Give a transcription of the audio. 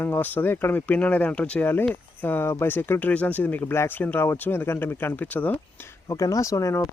వస్తుంది. ఇక్కడ మీ పిన్ అనేది ఎంటర్ చేయాలి. By security reasons ఇది మీకు బ్లాక్ స్క్రీన్ రావచ్చు, ఎందుకంటే మీకు కనిపించదు. ఓకేనా? సో నేను